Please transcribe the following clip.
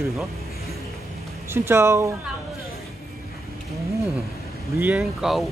이거? Xin chào. 리엔까오.